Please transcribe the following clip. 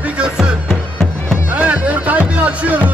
Bir görsün. Evet, ortayı bir açıyoruz.